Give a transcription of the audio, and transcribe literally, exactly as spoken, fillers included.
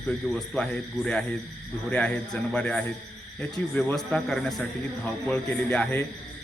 उपयोगी वस्तू आहेत, गुरे आहेत, ढोरे आहेत, जनावरे आहेत, याची व्यवस्था करण्यासाठी धावपळ केलेली आहे.